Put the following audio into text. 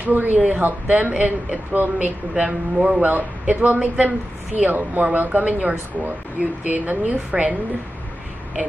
It will really help them and it will make them feel more welcome in your school. You'd gain a new friend and